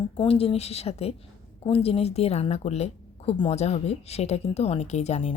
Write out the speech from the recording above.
কোন জিনিসের সাথে কোন জিনিস দিয়ে রান্না করলে খুব মজা হবে সেটা কিন্তু অনেকেই জানি না।